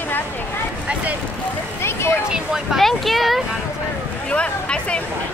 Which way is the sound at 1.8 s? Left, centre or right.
Left.